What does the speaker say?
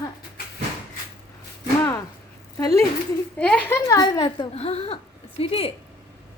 మా తల్లి. ఏం కాదు. స్వీటీ.